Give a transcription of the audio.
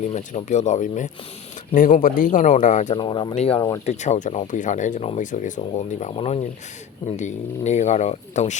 လေးမှာကျွန်တော်ပြောသွားပြီးမယ်နေကုန်ပတိကတော့ဒါကျွန်တော်ဒါမနေ့ကတော့16ကျွန်တော်ပေးထားတယ်ကျွန်တော်မိတ်ဆွေတွေစုံကုန်သိပါမနော်ဒီနေ့ကတော့3